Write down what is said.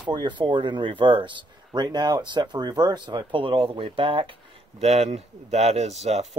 For your forward and reverse. Right now it's set for reverse. If I pull it all the way back, then that is